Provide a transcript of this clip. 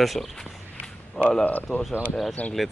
Voilà, Toşaň näçeň.